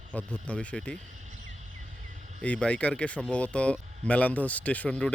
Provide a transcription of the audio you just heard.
অদ্ভুত না বিষয়টি? এই বাইকারকে সম্ভবত মেলান্দহ স্টেশন রোডে।